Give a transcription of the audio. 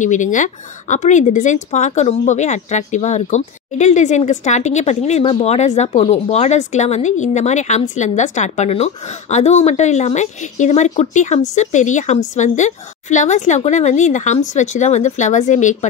விடுங்க. அப்புறம் இந்த டிசைன்ஸ் பார்க்க ரொம்பவே அட்ராக்டிவாக இருக்கும். பிரைடல் டிசைனுக்கு ஸ்டார்டிங்கே பார்த்தீங்கன்னா இந்த மாதிரி பார்டர்ஸ் தான் போடணும். பார்டர்ஸ்க்குலாம் வந்து இந்த மாதிரி ஹம்ஸ்லேருந்து தான் ஸ்டார்ட் பண்ணணும். அதுவும் மட்டும் இல்லாமல் இது மாதிரி குட்டி ஹம்ஸு, பெரிய ஹம்ஸ் வந்து ஃப்ளவர்ஸ்லாம் கூட வந்து இந்த ஹம்ஸ் வச்சு தான் வந்து ஃப்ளவர்ஸே மேக்.